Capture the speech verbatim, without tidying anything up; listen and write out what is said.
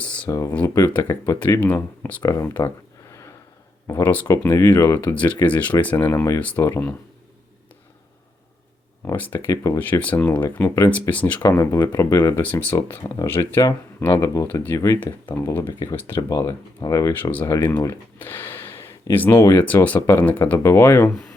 Влупив так, як потрібно, ну, скажімо так. В гороскоп не вірю, але тут зірки зійшлися не на мою сторону. Ось такий получився нулик. Ну, в принципі, сніжками були пробили до сімсот життя. Надо було тоді вийти, там було б якихось три бали. Але вийшов взагалі нуль. І знову я цього суперника добиваю.